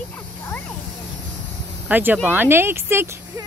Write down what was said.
Acaba ne eksik?